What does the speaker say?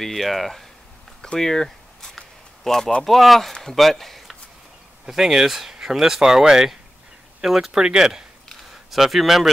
The clear, blah blah blah, but the thing is, from this far away, it looks pretty good. So if you remember